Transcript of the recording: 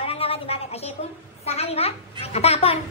औरंगाबाद विभाग असे एकूण 6 विभाग. आता आपण.